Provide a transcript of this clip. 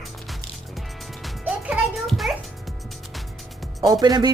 Can I do it first? Open it.